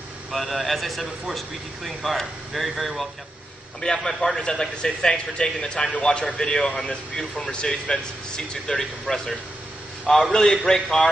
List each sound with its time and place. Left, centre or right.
0.3 s a man's voice: centre
3.8 s speech: centre